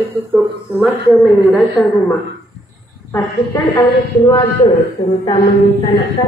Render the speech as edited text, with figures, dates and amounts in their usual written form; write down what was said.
Tertutup semasa meninggalkan rumah. Pastikan ahli keluarga, terutamanya kanak-kanak.